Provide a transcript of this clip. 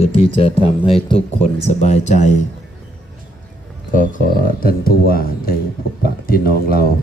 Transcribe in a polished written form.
ที่จะทำให้ทุกคนสบายใจ ก็ขอท่านผู้ว่าได้พบปะพี่น้องเรา